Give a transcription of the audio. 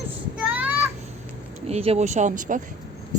İyice boşalmış bak.